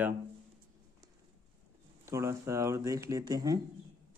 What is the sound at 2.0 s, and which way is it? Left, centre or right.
Speech, centre.